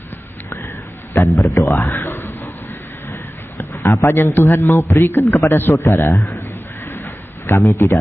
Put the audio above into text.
Dan berdoa. Apa yang Tuhan mau berikan kepada saudara, kami tidak.